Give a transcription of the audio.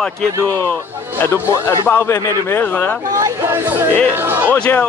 Aqui do Barro Vermelho mesmo, né? E hoje é